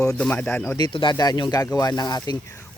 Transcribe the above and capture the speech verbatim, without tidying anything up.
Dumadaan o dito dadaan yung gagawa ng ating.